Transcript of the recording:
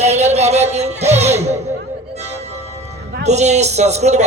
साईनाथ बाबा की. तुझी संस्कृत.